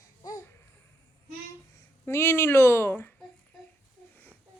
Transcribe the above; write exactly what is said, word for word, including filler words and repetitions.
নিয়ে নিল।